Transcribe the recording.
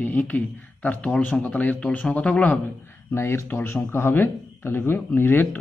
এঁকে তার তল সংখ্যা, তাহলে এর তল সংখ্যা কতগুলো হবে না, এর তল সংখ্যা হবে, তাহলে নিরেট।